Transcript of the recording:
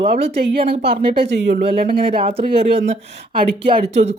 അവൾ ചെയ്യുകയാണെങ്കിൽ പറഞ്ഞിട്ടേ ചെയ്യുള്ളൂ, അല്ലാണ്ട് ഇങ്ങനെ രാത്രി കയറി വന്ന് അടിക്കുക അടിച്ചൊതുക്കുക.